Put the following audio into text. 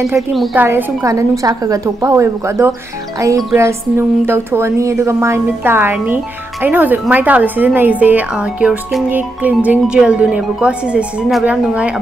10:30 ꯃꯨꯛ ꯇꯥꯔꯦ। ꯁꯨꯝ ꯀꯥꯟꯗ ꯅꯨꯡꯁꯥ ꯈꯔ ꯈꯔ ꯊꯣꯛꯄ ꯍꯧꯋꯦꯕꯀꯣ। ꯑꯗꯣ ꯑꯩ ꯕ꯭ꯔꯁ ꯅꯨꯡ ꯇꯧꯊꯣꯛꯑꯅꯤ, ꯑꯗꯨꯒ ꯃꯥꯏ ꯃꯤꯠ ꯇꯥꯔꯅꯤ। ꯑꯩꯅ ꯍꯧꯖꯤꯛ ꯃꯥꯏ ꯇꯥꯕꯗ ꯁꯤꯖꯤꯟꯅꯩꯁꯦ ꯀ꯭ꯌꯣꯔ ꯁ꯭ꯀꯤꯟꯒꯤ ꯀ꯭ꯂꯤꯟꯖꯤꯡ ꯖꯦꯜꯗꯨꯅꯦꯕꯀꯣ। ꯁꯤꯁꯦ ꯁꯤꯖꯤꯟꯅꯕ ꯌꯥꯝ ꯅꯨꯡꯉꯥꯏ।